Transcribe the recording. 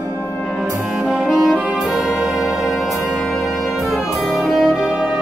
(no speech)